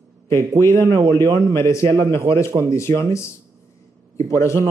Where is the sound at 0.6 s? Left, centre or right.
Left.